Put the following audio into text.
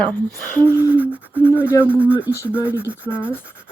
Hocam bu işi böyle gitmez.